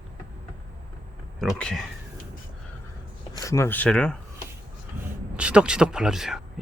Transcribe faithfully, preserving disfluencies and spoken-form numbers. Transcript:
이렇게 순간 교체를 치덕치덕 발라주세요.